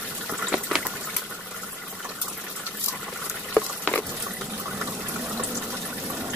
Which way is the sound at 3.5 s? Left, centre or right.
Centre.